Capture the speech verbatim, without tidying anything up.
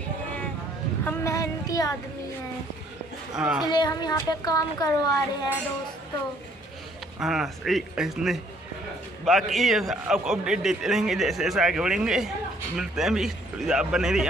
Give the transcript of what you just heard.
हैं। हम मेहनती आदमी हैं, हाँ इसलिए हम यहाँ पे काम करवा रहे हैं दोस्तों। हाँ सही इसने। बाकी आपको अपडेट देते रहेंगे जैसे जैसे आगे बढ़ेंगे। मिलते हैं अभी, थोड़ी आप बने रहिए।